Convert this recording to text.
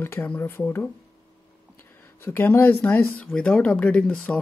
Camera photo. So camera is nice without updating the software.